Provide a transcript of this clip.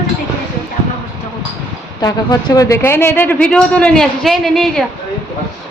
টাকা খরচা করে দেখে না, এটা একটু ভিডিও তুলে নিয়ে আসিস, এই নে নিয়ে যা।